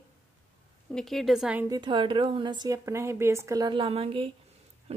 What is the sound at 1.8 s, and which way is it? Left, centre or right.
A woman's voice, centre.